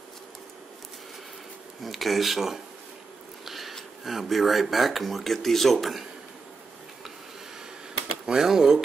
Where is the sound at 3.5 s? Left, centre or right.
Centre.